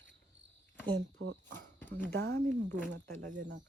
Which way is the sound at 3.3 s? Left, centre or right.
Right.